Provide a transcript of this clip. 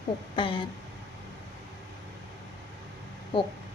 68 6